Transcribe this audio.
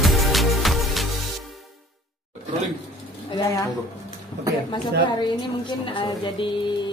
Rolling. Ya. Oke, Mas Yopie hari ini mungkin jadi